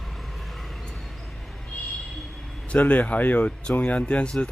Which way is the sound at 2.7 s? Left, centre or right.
Left.